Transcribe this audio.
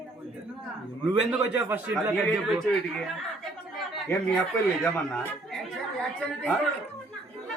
నువ్వెందుకు వచ్చావు ఫస్ట్ ఇంట్లో? నీవెందుకు వచ్చావు వీటికి? ఏం మీ అప్ప ఇదేమన్నా? ఆ?